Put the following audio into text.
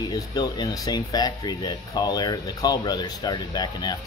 Is built in the same factory that the Call brothers started back in